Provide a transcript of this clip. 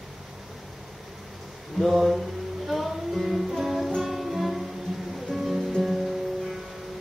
นน ลงเธอไปนั้น